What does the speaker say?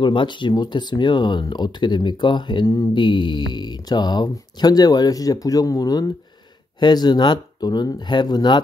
이걸 마치지 못했으면 어떻게 됩니까? ND. 자, 현재 완료 시제 부정문은 has not 또는 have not.